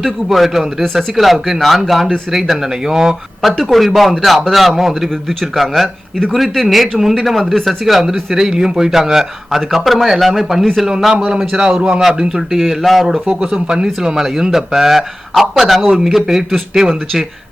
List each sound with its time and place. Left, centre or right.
0.0 s speech: centre
3.4 s speech: centre
8.3 s speech: centre
11.1 s speech: right
11.3 s speech: centre
12.5 s speech: centre
13.2 s speech: right; by 15.9 s centre
15.9 s speech: centre